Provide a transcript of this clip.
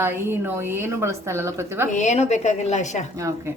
Eno ಏನು ಬಳಸ್ತಾ ಇಲ್ಲ ಪ್ರತಿಭಾ? ಏನೂ ಬೇಕಾಗಿಲ್ಲ ಆಶಾ. ಓಕೆ.